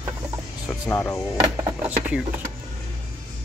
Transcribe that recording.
So it's not old, but it's cute.